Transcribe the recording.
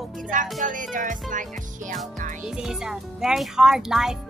It's actually there's like a shell, guys. This is a very hard life.